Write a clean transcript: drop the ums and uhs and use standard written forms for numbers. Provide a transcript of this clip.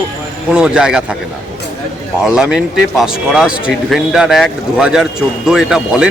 কোনো জায়গা থাকে না। পার্লামেন্টে পাশ করা street vendor act 2014 এটা বলে।